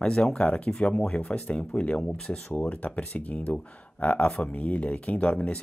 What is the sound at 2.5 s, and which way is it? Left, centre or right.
Speech, left.